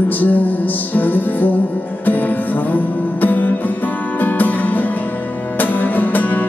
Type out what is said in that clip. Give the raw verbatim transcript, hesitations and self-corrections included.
Just beautiful.